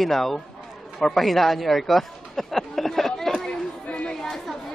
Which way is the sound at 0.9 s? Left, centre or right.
Centre.